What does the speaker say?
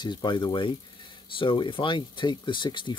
By the way. So if I take the 60.